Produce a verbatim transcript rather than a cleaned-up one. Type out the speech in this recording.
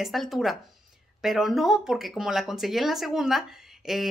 Esta altura. Pero no, porque como la conseguí en la segunda, eh,